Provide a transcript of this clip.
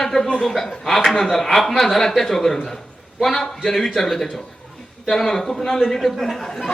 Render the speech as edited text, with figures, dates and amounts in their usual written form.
टपलू का? अपमान झाला, अपमान झाला, त्याच्यावर गरम झाला. कोणा? ज्याने विचारलं त्याच्यावर. त्याला मला कुठून आणलं रे टपलू?